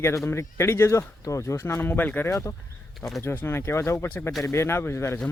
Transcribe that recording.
ગયા તો તમે તેડી જજો. તો જોશનાનો મોબાઈલ ઘરે હતો, તો આપણે જોશનાને કહેવા જવું પડશે કે તારી બેન આવે છે તારે.